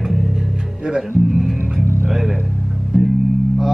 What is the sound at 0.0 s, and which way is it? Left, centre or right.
Music, centre.